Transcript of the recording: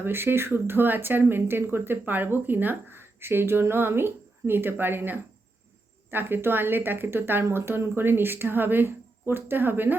সেই শুদ্ধ আচার মেনটেন করতে পারবো কি না, সেই জন্য আমি নিতে পারি না। তাকে তো আনলে তাকে তো তার মতন করে নিষ্ঠাভাবে করতে হবে না।